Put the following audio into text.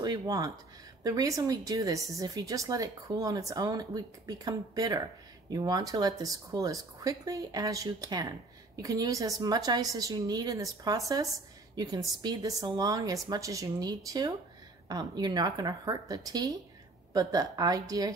We want. The reason we do this is if you just let it cool on its own, it would become bitter. You want to let this cool as quickly as you can. You can use as much ice as you need in this process. You can speed this along as much as you need to. You're not going to hurt the tea, but the idea